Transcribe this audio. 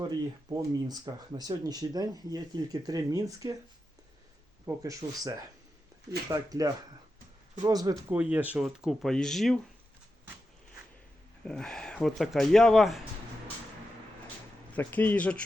По Мінськах. На сьогоднішній день є тільки три Мінськи. Поки що все. І так, для розвитку є ще от купа їжів. От така ява. Такий їжачок.